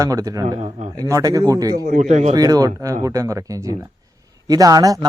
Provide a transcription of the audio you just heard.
കൊടുത്തിട്ടുണ്ട്. ഇങ്ങോട്ടേക്ക് കൂട്ടി കൂട്ടുകയും സ്പീഡ് കൂട്ടുകയും കുറയ്ക്കുകയും ചെയ്യുന്നത്. ഇതാണ്.